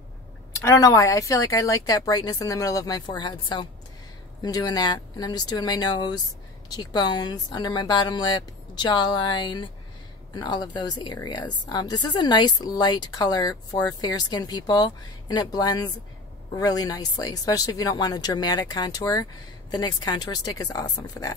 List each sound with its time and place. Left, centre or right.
0.7 s a woman's voice: centre